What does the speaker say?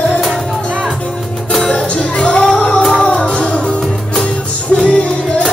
That you hold you sweet.